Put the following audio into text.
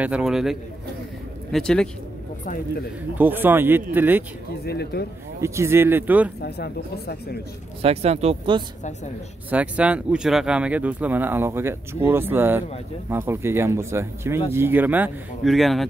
Qaytarib olaylik. Nechilik? 97lik. 97lik. 254. 254. 89 83. 89 83. 83 raqamiga do'stlar mana aloqaga chiqaverasizlar. Ma'qul kelgan bo'lsa. 2020 yurgani.